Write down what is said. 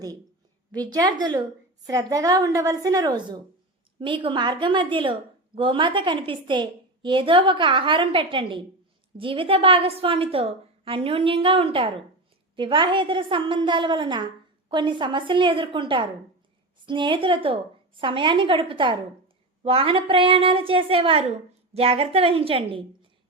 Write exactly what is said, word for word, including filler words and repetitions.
విద్యార్థులు శ్రద్ధగా ఉండవలసిన రోజు. మీకు మార్గ మధ్యలో గోమాత కనిపిస్తే ఏదో ఒక ఆహారం పెట్టండి. జీవిత భాగస్వామితో అన్యోన్యంగా ఉంటారు. వివాహేతర సంబంధాల వలన కొన్ని సమస్యలను ఎదుర్కొంటారు. స్నేహితులతో సమయాన్ని గడుపుతారు. వాహన ప్రయాణాలు చేసేవారు జాగ్రత్త వహించండి.